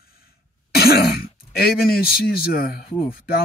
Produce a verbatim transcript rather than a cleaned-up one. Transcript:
Aveny, she's uh, oof, down.